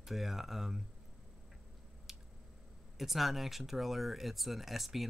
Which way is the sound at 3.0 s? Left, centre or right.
Centre.